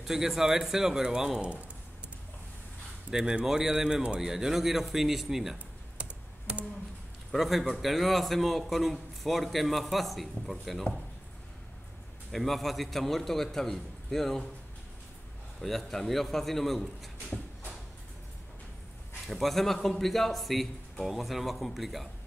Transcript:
Esto hay que sabérselo, pero vamos, de memoria, de memoria. Yo no quiero finish ni nada. Profe, ¿por qué no lo hacemos con un for, que es más fácil? ¿Por qué no? Es más fácil estar muerto que estar vivo, ¿sí o no? Pues ya está, a mí lo fácil no me gusta. ¿Se puede hacer más complicado? Sí, pues vamos a hacerlo más complicado.